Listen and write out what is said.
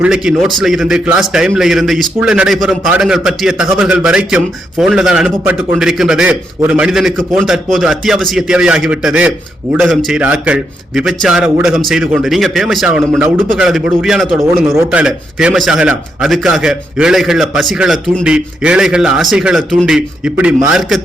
பிள்ளைக்கு நோட்ஸ்ல இருந்து, கிளாஸ் டைம்ல இருந்து, ஸ்கூல்ல நடைபெறும் பாடங்கள் பற்றிய தகவல்கள் வரைக்கும் போன்ல தான் அனுப்பப்பட்டுக் கொண்டிருக்கின்றது. ஒரு மனிதனுக்கு போன் தற்போது அத்தியாவசிய தேவையாகிவிட்டது. ஊடகம் செய்த ஆட்கள் விபச்சார ஊடகம் செய்து கொண்டு நீங்க ஃபேமஸ் ஆகணும்னா உடுப்பு கலதி போட்டு உரியானத்தோட ஓடுங்க, ரோட்டால ஃபேமஸ் ஆகலாம். அதுக்காக ஏழைகள்ல பசிகளை தூண்டி, ஏழைகள்ல ஆசைகளை தூண்டி இப்படி மார்க்க